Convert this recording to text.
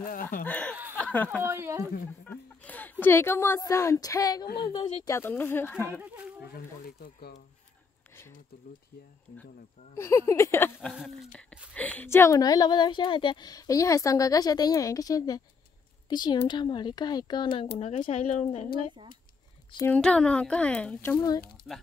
Chị có mua sao, che có mua sao chị chả tụi nó. Chờ mà nói là bây giờ sẽ hai tiền, như hai xong cái sẽ tiền nhà cái sẽ tiền. Tí chỉ dùng trao mà lấy cái hai cơ này của nó cái sai luôn đấy. Chỉ dùng trao nó cái hai trong thôi.